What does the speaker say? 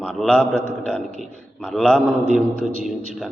మరలా బ్రతకడానికి, మరలా మనం దేవునితో జీవించడానికి.